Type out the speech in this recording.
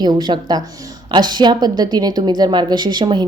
ठेवू शकता. अशा पद्धतीने तुम्ही जर मार्गशीर्ष महिना.